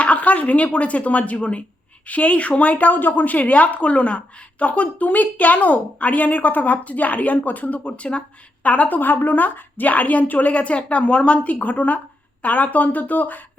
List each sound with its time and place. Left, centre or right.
0.0 s a woman's voice: left
9.9 s a woman's voice: left